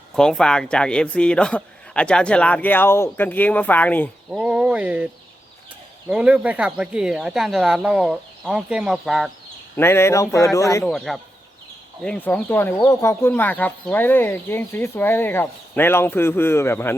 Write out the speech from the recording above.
ของฝากจาก FC เนาะอาจารย์ฉลาดแกเอากางเกงมาฝากนี่ โอ้ยเราลืมไปครับเมื่อกี้อาจารย์ฉลาดเราเอาเกมมาฝาก ไหนไหนลองเปิดดูดิ ผมกับอาจารย์โหลดครับเองสองตัวนี่โอ้ขอบคุณมากครับ สวยเลยเกงสีสวยเลยครับ ไหนลองพือแบบหัน